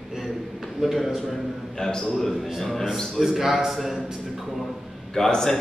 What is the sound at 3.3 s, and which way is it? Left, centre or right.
Speech, centre.